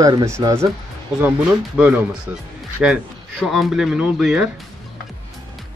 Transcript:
Vermesi lazım. O zaman bunun böyle olması lazım. Yani şu amblemin olduğu yer.